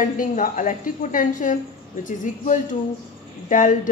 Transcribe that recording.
The electric potential, which is equal to del.